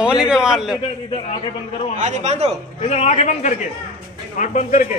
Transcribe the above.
होली पे मार लो। इधर आंखें बंद करो, आज बांधो। इधर आंखें बंद करके, आंख बंद करके।